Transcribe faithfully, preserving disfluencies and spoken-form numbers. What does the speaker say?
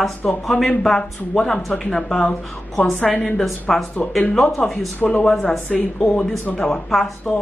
Pastor, coming back to what I'm talking about concerning this pastor, a lot of his followers are saying, oh, this is not our pastor.